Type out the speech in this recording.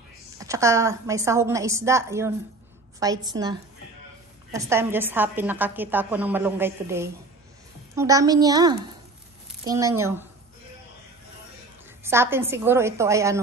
At saka may sahog na isda, yun. Fights na. Basta I'm just happy nakakita ako ng malunggay today. Ang dami niya. Tingnan nyo. Sa atin siguro ito ay ano,